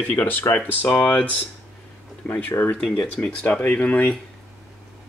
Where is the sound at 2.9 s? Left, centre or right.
Centre.